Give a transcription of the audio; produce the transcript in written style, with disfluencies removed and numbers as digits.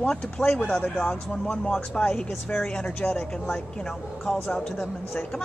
Want to play with other dogs. When one walks by, he gets very energetic and, like, you know, calls out to them and say, "Come